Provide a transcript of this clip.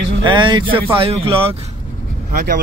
And it's 5 o'clock. हाँ क्या?